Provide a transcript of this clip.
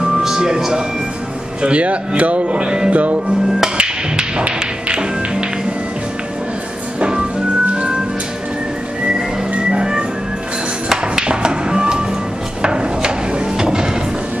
You see heads up. Yeah, go, go.